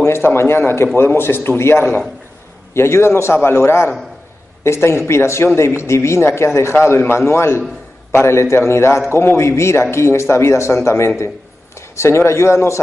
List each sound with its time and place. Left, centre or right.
0.0 s a man's voice: left